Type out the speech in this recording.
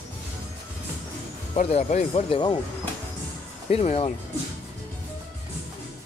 Fuerte, Gasparín, fuerte, vamos. Firme la mano.